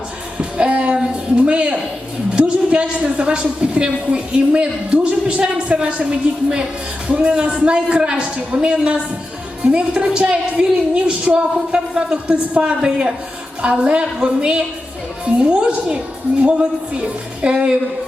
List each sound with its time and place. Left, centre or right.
0.3 s a woman's voice: right